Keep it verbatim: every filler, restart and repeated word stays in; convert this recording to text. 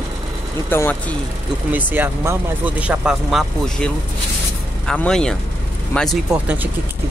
Então aqui eu comecei a arrumar, mas vou deixar para arrumar por gelo amanhã. Mas o importante é que